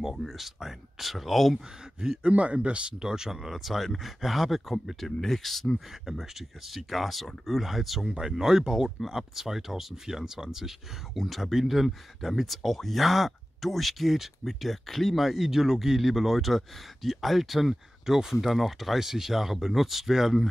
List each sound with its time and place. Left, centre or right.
0.2 s speech: centre
2.0 s speech: centre
2.3 s speech: right; by 5.7 s centre
5.9 s speech: centre
8.2 s speech: centre
11.1 s speech: centre